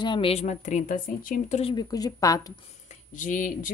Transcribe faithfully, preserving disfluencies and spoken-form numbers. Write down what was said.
É a mesma, trinta centímetros, bico de pato de, de